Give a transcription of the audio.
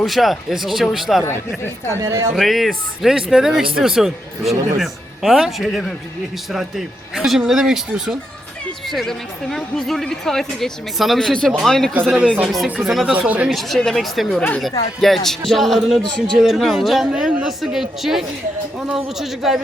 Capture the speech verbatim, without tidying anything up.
Çavuşa, eski çavuşlardan. Reis. Reis, ne demek istiyorsun? Bir şey demiyorum. Ha? Bir şey demiyorum. Şimdi istirahatteyim. Şimdi ne demek istiyorsun? Hiçbir şey demek istemiyorum. Huzurlu bir tatil geçirmek istiyorum. Sana bir şey söyleyeyim mi? Aynı kızına benzemişsin. Kızına da sordum, hiçbir şey demek istemiyorum dedi. Geç. Canlarını, düşüncelerini alın. Heyecanlıyım. Nasıl geçecek? Ona bu çocuklar.